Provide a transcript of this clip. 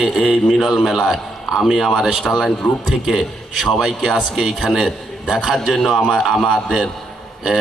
এই মিলন মেলায় আমি আমার স্টারলাইন গ্রুপ থেকে সবাইকে আজকে এখানে দেখার জন্য আমাদের।